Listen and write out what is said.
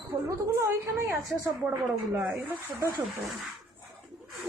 হলুদগুলো ওইখানেই আছে, সব বড় বড়গুলো, এগুলো ছোট ছোট।